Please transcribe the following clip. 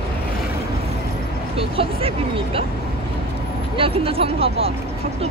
그 컨셉입니까? 야, 근데 잠 봐봐. 각도.